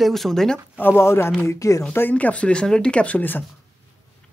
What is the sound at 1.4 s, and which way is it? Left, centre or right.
Speech, left.